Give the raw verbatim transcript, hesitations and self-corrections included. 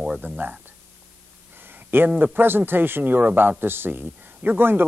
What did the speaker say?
More than that. In the presentation you're about to see, you're going to